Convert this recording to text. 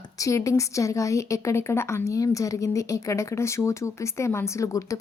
Cheatings జరిగాయి, ఎక్కడెక్కడ అన్యాయం జరిగింది, ఎక్కడెక్కడ షూ చూపిస్తే మనుషులు గుర్తు.